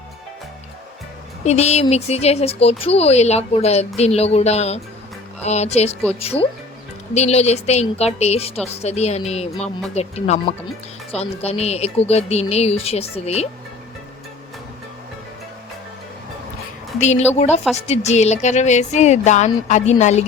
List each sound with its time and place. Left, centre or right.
1.5 s speech: left
17.0 s speech: left